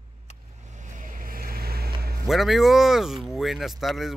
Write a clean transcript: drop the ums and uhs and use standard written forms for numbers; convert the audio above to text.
Bueno, amigos, buenas tardes.